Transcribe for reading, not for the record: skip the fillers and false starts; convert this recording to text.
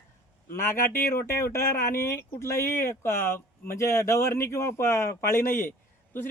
नागाटी, रोट्यावेटर आणि कुठलाही म्हणजे डवरणी किंवा पाळी नाही आहे. दुसरी.